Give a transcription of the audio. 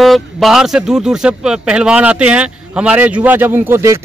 बाहर से दूर दूर से पहलवान आते हैं, हमारे युवा जब उनको देखते